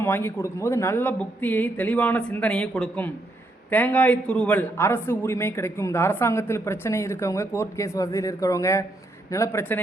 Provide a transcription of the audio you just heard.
வாங்கி கொடுக்கும்போது நல்ல புக்தியை, தெளிவான சிந்தனையை கொடுக்கும். தேங்காய் துருவல் அரசு உரிமை கிடைக்கும். இந்த அரசாங்கத்தில் பிரச்சனை இருக்கவங்க, கோர்ட் கேஸ் வசதியில் இருக்கிறவங்க, நிலப்பிரச்சனை.